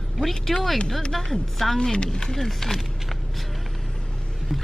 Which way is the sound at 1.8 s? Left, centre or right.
Left.